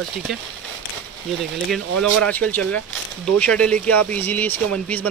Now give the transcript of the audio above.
ठीक है, ये देखें, लेकिन ऑल ओवर आजकल चल रहा है। दो शर्टें लेके आप इजीली इसके वन पीस।